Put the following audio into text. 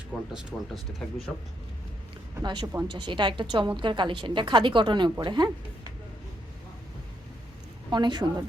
কন্ট্রাস্টে থাকবে সব। 950। এটা একটা চমৎকার কালেকশন, এটা খাদি কটনের উপরে। হ্যাঁ, অনেক সুন্দর।